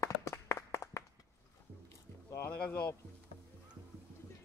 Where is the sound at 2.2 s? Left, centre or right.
Left.